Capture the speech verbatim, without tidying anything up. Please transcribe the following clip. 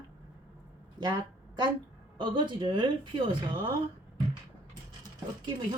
약간 어거지를 피워서 꺾임의.